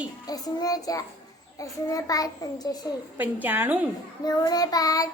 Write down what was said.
80 ને 4, 80 ને 5 85. 95. 90 ને 5.